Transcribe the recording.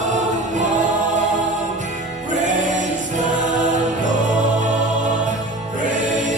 Praise the Lord.